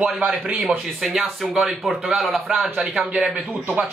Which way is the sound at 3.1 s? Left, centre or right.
Centre.